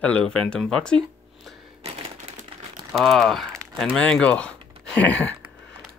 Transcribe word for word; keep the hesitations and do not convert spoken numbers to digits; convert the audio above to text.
Hello, Phantom Foxy. Ah, and Mangle.